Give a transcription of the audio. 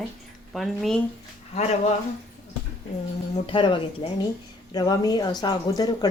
पण मी हा रवा मोठा रवा घेतला आहे आणि रवा मी असा अगोदर.